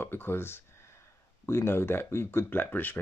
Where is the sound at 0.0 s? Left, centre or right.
Left.